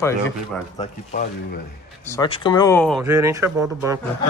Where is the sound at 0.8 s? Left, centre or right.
Left.